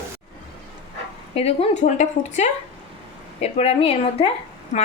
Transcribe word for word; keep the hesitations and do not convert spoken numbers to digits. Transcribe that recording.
এই দেখুন ঝোলটা ফুটছে। এরপরে আমি এর মধ্যে।